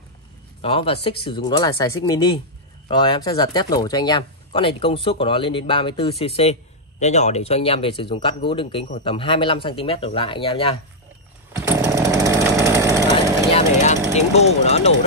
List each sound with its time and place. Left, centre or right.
0.6 s speech: centre
11.5 s chainsaw: centre
13.5 s vehicle: centre
14.1 s speech: centre